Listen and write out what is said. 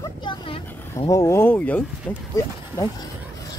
Ồ, dữ. Đây, đây.